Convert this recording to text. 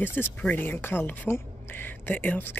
This is pretty and colorful. The elves